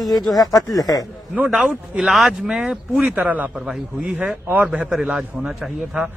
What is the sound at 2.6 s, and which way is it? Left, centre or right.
A man's voice, right.